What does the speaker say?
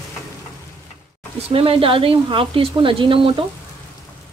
इसमें मैं डाल रही हूँ ½ टीस्पून अजीनोमोटो।